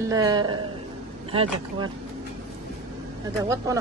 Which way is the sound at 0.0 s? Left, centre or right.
Centre.